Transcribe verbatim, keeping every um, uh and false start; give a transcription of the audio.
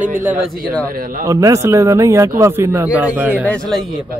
मिले वैसी जनाब। और नेस्ले दा नहीं, एक्वाफिना दा। नेस्ला ही है।